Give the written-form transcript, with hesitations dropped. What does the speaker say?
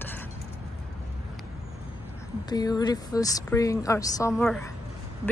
Beautiful spring or summer.